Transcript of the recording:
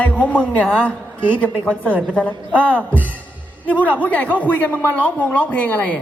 ของมึงเนี่ยฮะ กรีดจะเป็นคอนเสิร์ตไปซะแล้ว เออ นี่ผู้หลักผู้ใหญ่เขาคุยกันมึงมาร้องเพลงอะไร